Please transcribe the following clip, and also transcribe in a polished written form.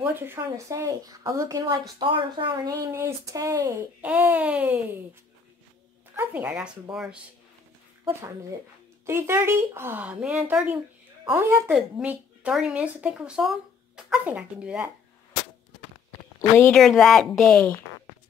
What you're trying to say? I'm looking like a star. My name is Tay. Hey. I think I got some bars. What time is it? 3:30? Oh man, 30. I only have to make 30 minutes to think of a song. I think I can do that. Later that day.